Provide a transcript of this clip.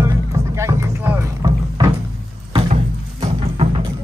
Because the gate is low.